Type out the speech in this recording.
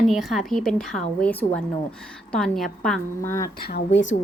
อันนี้ค่ะพี่เป็นท้าวเวสสุวรรณโน ตอนนี้ปังมากท้าวเวสสุ